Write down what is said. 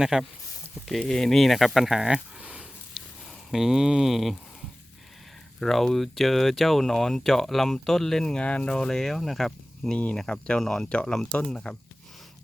นะครับโอเคนี่นะครับปัญหา นี่ เราเจอเจ้าหนอนเจาะลำต้นเล่นงานเราแล้วนะครับ นี่นะครับ เจ้าหนอนเจาะลำต้นนะครับ